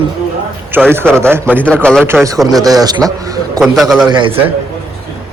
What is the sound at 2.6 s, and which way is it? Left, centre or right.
A man's voice, centre.